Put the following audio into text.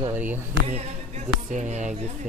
और ये गुस्से में है, गुस्से।